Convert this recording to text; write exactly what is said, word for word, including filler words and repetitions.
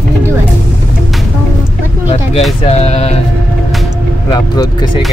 Do it. Oh, what But guys, uh, rough road kasi.